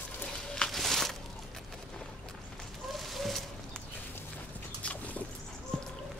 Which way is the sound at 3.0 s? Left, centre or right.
Centre.